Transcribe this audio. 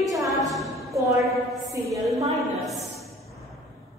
Charge called Cl minus.